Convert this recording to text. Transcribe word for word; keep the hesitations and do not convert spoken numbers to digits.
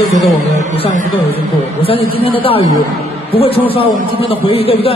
都觉得我们比上一次更有进步。我相信今天的大雨不会冲刷我们今天的回忆，对不对？